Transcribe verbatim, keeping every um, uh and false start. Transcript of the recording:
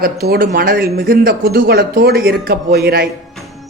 மனதில் மிகுந்த குதூகலத்தோடு இருக்கப் போகிறாய்.